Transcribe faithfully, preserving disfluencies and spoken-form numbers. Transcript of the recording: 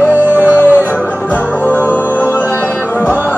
All I ever.